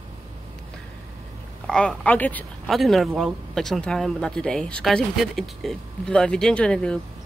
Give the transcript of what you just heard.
I'll do another vlog like sometime, but not today. So guys, if you did enjoy the video,